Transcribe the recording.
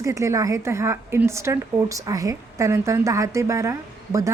घेतलेला आहे, तर हा इन्स्टंट ओट्स आहे. त्यानंतर 10 ते 12 बदाम.